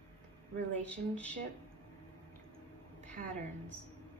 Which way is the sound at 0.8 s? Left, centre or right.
Centre.